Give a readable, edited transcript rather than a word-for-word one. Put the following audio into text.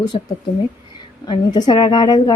शकतात तुम्ही. आणि इथं सगळ्या गाड्याच.